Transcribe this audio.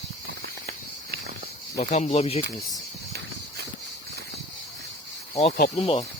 Bakalım bulabilecek miyiz? Aa, kaplumbağa.